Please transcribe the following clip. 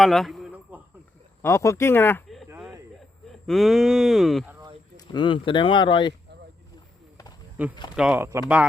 เหรอ อ๋อคั่วกลิ้งอะนะ ใช่ แสดงว่าอร่อย ก็กลับบ้าน